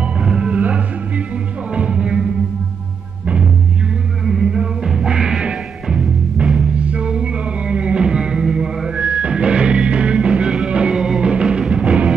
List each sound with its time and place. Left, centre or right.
0.0 s music: centre
4.3 s music: centre